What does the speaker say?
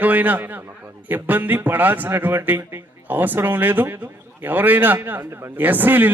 రకమైన ఇబ్బంది పడాల్సినటువంటి అవసరం లేదు. ఎవరైనా ఎస్సీలు.